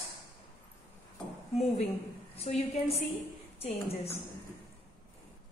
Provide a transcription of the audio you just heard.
Moving. So you can see changes.